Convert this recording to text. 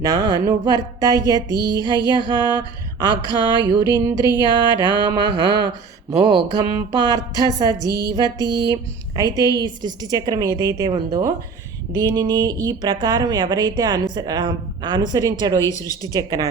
నానువర్తయతీహ యః అఘాయురింద్రియారామః మోఘం పార్థ స జీవతి. అయితే ఈ సృష్టి చక్రం ఏదైతే ఉందో దీనిని ఈ ప్రకారం ఎవరైతే అనుసరించడో ఈ సృష్టి చక్రాన్ని.